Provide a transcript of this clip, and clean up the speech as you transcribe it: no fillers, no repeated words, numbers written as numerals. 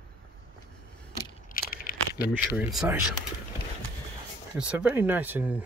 Let me show you inside. It's a very nice and